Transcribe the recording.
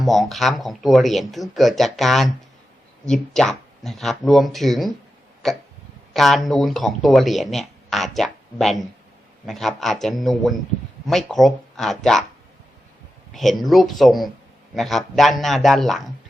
หมองคล้ำของตัวเหรียญซึ่งเกิดจากการ หยิบจับนะครับ รวมถึง การนูนของตัวเหรียญเนี่ยอาจจะแบน นะครับ อาจจะนูนไม่ครบอาจจะ เห็นรูปทรงนะครับ ด้านหน้าด้านหลัง